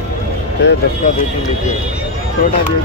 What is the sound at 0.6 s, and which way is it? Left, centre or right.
Speech, left.